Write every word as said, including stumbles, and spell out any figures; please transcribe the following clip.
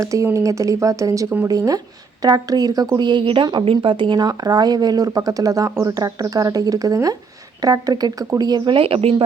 நீங்கள் தெளிவாக தெரிஞ்சுக்க முடியுங்க. டிராக்டர் இருக்கக்கூடிய இடம் அப்படின்னு பார்த்தீங்கன்னா ராயவேலூர் பக்கத்தில் தான் ஒரு டிராக்டர் காரட்டை இருக்குதுங்க. டிராக்டர் கேட்கக்கூடிய விலை அப்படின்னு.